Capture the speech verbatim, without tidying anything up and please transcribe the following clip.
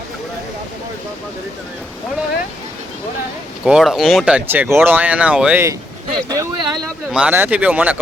ઘોડો ઊંટ જ છે, ઘોડો અહીંયા ના હોય. મારે નથી બેવું મને.